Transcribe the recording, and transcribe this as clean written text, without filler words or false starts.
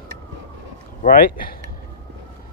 Right?